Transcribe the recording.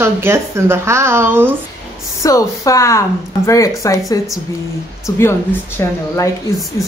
Guests in the house. So fam, I'm very excited to be on this channel. Like it's